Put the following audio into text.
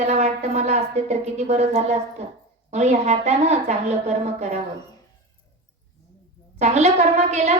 त्याला वाटतं मला असते तर किती बरं झालं असतं. म्हणून या हातानं चांगलं कर्म करावं. चांगलं कर्म केलं.